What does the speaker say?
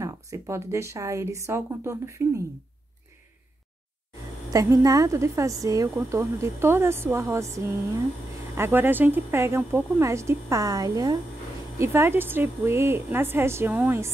Você pode deixar ele só o contorno fininho. Terminado de fazer o contorno de toda a sua rosinha, agora a gente pega um pouco mais de palha e vai distribuir nas regiões.